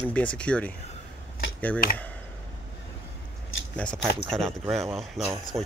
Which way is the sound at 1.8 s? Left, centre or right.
Left.